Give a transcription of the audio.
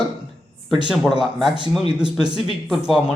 Petition போடலாம். Maximum இது specific performance.